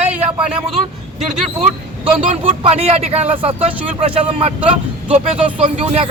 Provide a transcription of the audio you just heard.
या पाण्यामधून 1.5-1.5 फूट, 2-2 फूट पाणी या ठिकाणाला साचतं. सिव्हिल प्रशासन मात्र झोपेचं सोंग घेऊन या.